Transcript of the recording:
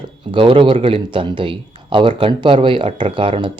கௌரவர்களின் தந்தை. அவர் கண் பார்வை அற்ற காரணத்தால்.